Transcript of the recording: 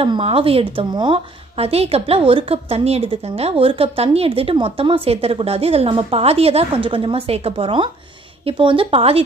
மாவு எடுத்தோமோ அதே கப்பில் ஒரு கப் தண்ணி எடுத்துக்கோங்க. ஒரு கப் தண்ணி எடுத்துக்கிட்டு மொத்தமாக சேர்த்துடக்கூடாது. இதில் நம்ம பாதியை தான் கொஞ்சம் கொஞ்சமாக சேர்க்க போகிறோம். இப்போ வந்து பாதி